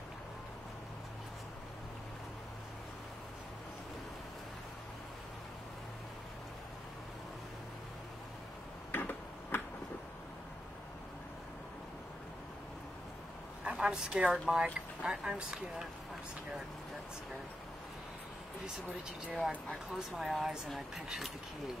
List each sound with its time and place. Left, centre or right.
8.9 s tick-tock: left
13.7 s a sound: centre
14.1 s speech: centre
19.7 s speech: centre